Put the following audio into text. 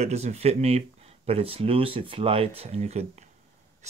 It doesn't fit me, but it's loose, it's light, and you could